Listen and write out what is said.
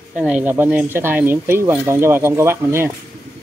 Cái này là bên em sẽ thay miễn phí hoàn toàn cho bà con cô bác mình ha.